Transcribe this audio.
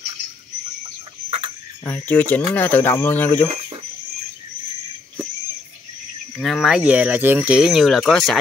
Chưa chỉnh tự động luôn nha cô chú. Máy về là chỉ như là có xả.